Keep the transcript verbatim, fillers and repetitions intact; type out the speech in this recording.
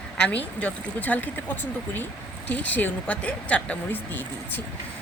আমি যতটুকু ঝাল খেতে পছন্দ করি ঠিক সেই অনুপাতে চারটা মরিচ দিয়ে দিয়েছি।